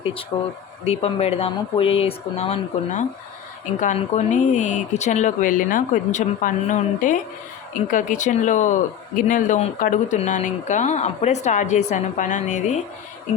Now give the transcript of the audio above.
తెచ్చుకో, దీపం పెడదాము, పూజ చేసుకుందాం అనుకున్నా. ఇంకా అనుకొని కిచెన్లోకి వెళ్ళిన, కొంచెం పని ఉంటే ఇంకా కిచెన్లో గిన్నెలు కడుగుతున్నాను. ఇంకా అప్పుడే స్టార్ట్ చేశాను పని అనేది.